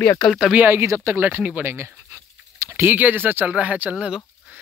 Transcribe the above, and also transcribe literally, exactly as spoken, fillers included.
अक्ल तभी आएगी जब तक लठ नहीं पड़ेंगे। ठीक है, जैसा चल रहा है चलने दो।